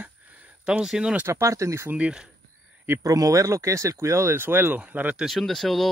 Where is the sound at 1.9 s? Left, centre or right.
Centre.